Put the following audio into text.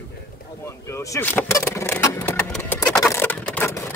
1, go shoot.